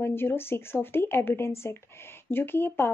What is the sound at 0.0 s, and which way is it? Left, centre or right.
Speech, left.